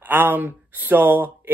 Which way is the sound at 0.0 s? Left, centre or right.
Right.